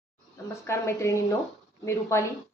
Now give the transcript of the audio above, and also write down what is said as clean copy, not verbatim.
नमस्कार मैत्रिणींनो, मी रुपाली.